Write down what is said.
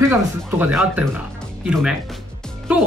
ペガサスとかであったような色目と。